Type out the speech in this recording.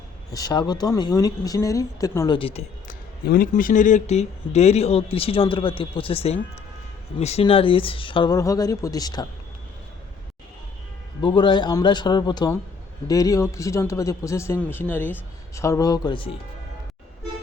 স্বাগতম unique machinery টেকনোলজিতে। Unique machinery একটি ডেইরি ও কৃষি যন্ত্রপাতি প্রসেসিং মেশিনারিজ সরবরাহকারী প্রতিষ্ঠান। বগুড়ায় আমরা সর্বপ্রথম ডেইরি ও কৃষি যন্ত্রপাতি প্রসেসিং মেশিনারিজ সরবরাহ করেছি।